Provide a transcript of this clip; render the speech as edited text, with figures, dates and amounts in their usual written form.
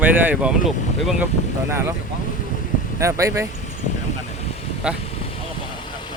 ไปได้บอกมันหลุบไปเบิ่งกับต่อหน้าแล้ว เออไปไป ไป ไป เอากระบอกครับ